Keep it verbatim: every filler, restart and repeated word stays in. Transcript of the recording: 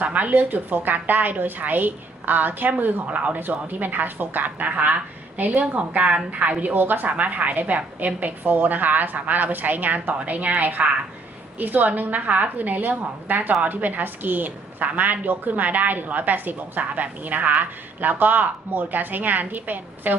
สามารถเลือกจุดโฟกัสได้โดยใช้ แค่มือของเราในส่วนของที่เป็น Touch Focus นะคะ ในเรื่องของการถ่ายวิดีโอก็สามารถถ่ายได้แบบ เอ็ม พี อี จี โฟร์ นะคะ สามารถเอาไปใช้งานต่อได้ง่ายค่ะ อีกส่วนหนึ่งนะคะคือในเรื่องของหน้าจอที่เป็น Touch Screen สามารถยกขึ้นมาได้ถึง หนึ่งร้อยแปดสิบ องศาแบบนี้นะคะ แล้วก็โหมดการใช้งานที่เป็นเซล